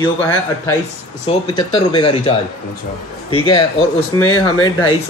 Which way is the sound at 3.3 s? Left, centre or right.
Centre.